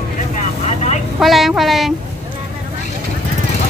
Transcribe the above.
Khoai lang, khoai lang.